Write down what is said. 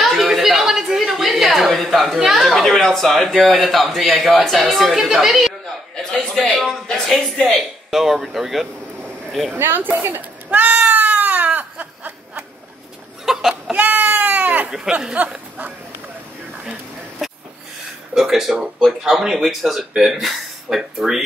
No, because we don't want it to hit a window. Yeah, do it with the thumb. Do it with the thumb. Can we do it outside? Do it with the thumb. Yeah, go outside. Let's do it with the thumb. No, that's his day. That's his day. So are we good? Yeah. Now I'm taking. Ah! Yeah! Okay, so like, how many weeks has it been? Like 3?